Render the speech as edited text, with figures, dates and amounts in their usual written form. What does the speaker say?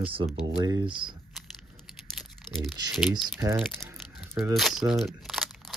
Ablaze, a chase pack for this set.